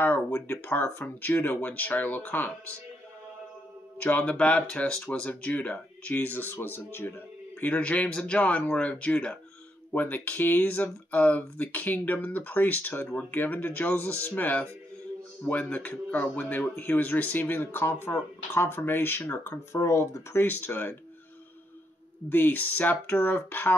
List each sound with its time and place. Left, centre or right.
0.0 s speech: left
4.0 s speech: centre
19.7 s speech: left
20.3 s speech: left
22.3 s speech: left